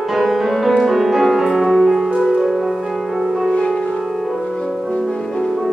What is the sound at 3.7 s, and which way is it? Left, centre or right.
Music, centre.